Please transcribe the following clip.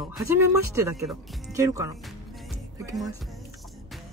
初めましてだけど。いけるかな。いただきます。